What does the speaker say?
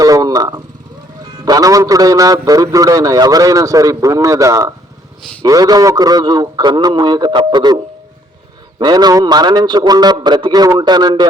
ఉన్న ధనవంతుడైనా దరిద్రుడైనా ఎవరైనా సరే భూమి మీద ఏదో ఒక రోజు కన్ను మూయక తప్పదు. నేను మరణించకుండా బ్రతికే ఉంటానండి.